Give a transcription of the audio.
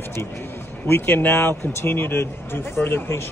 We can now continue to do further patient.